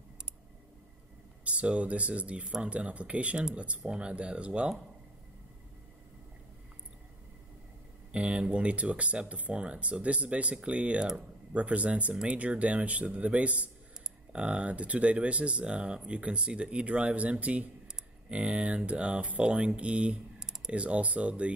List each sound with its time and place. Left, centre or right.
1.4 s speech: right
8.1 s speech: right